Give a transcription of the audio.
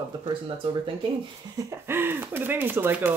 Of the person that's overthinking? What do they need to let go